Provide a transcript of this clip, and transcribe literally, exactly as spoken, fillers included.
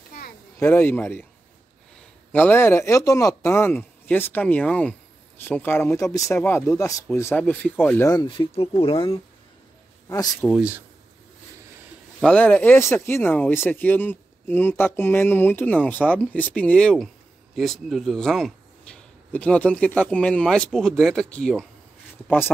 Pera aí, Maria. Galera, eu tô notando que esse caminhão, sou um cara muito observador das coisas, sabe? Eu fico olhando, fico procurando as coisas. Galera, esse aqui não, esse aqui eu não, não tá comendo muito não, sabe? Esse pneu, esse do Duzão, eu tô notando que ele tá comendo mais por dentro aqui, ó. Vou passar.